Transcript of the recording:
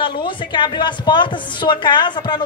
Lúcia, que abriu as portas de sua casa para